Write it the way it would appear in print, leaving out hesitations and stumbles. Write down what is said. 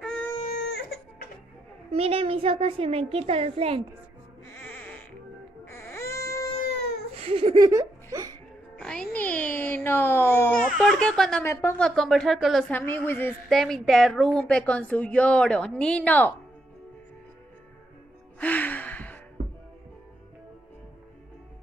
Mire mis ojos y me quito los lentes. Ay, Nino, ¿por qué cuando me pongo a conversar con los amigos usted me interrumpe con su lloro? ¡Nino!